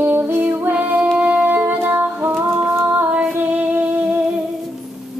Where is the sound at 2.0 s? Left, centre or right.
Right.